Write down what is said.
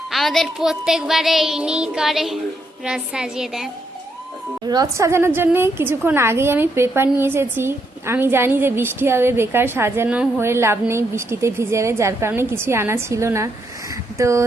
আমাদের প্রত্যেকবারে ইনি করে রথ সাজিয়ে দেন। রথ সাজানোর জন্য কিছুক্ষণ আগেই আমি পেপার নিয়ে এসেছি। আমি জানি যে বৃষ্টি হবে, বেকার সাজানো হয়ে লাভ নেই, বৃষ্টিতে ভিজে যাবে, যার কারণে কিছুই আনা ছিল না। তো।